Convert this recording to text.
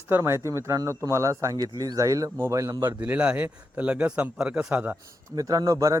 तर माहिती मित्रांनो तुम्हाला सांगितली जाईल. मोबाईल नंबर दिलेला आहे, तर लगेच संपर्क साधा मित्रांनो. बऱ्याच.